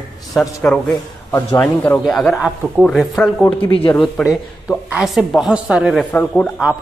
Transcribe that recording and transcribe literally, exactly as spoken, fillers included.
Search करोगे और joining करोगे। अगर आपको रेफरल कोड की भी ज़रूरत पड़े तो ऐसे बहुत सारे रेफरल कोड आप।